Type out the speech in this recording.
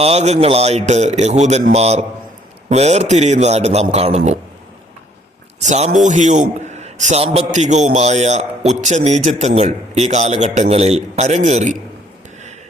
വിഭാഗങ്ങളായിട്ട് യഹൂദന്മാർ വേർതിരിയുന്നതായിട്ട് നാം കാണുന്നു. സാമൂഹികവും സാമ്പത്തികവുമായ ഉച്ചനീചത്വങ്ങൾ ഈ കാലഘട്ടങ്ങളിൽ അരങ്ങേറി.